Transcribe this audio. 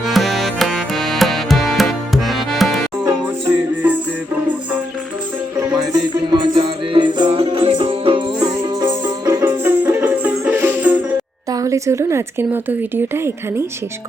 ছেড়ে দেব না, তোমায় হৃদ মাজারে রাখিব। তাহলে চলুন আজকের মতো ভিডিওটা এখানেই শেষ।